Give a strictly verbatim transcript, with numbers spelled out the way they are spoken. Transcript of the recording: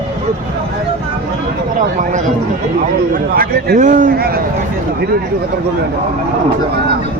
Video video কথা বলবেন।